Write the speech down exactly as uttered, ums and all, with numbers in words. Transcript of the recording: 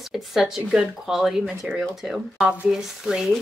It's such good quality material too. Obviously.